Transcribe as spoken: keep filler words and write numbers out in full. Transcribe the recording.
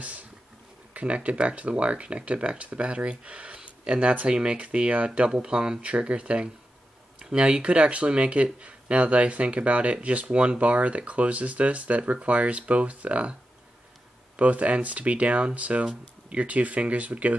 Connect it back to the wire, connect it back to the battery, and that's how you make the uh, double palm trigger thing. Now you could actually make it, now that I think about it, just one bar that closes this, that requires both uh, both ends to be down, so your two fingers would go.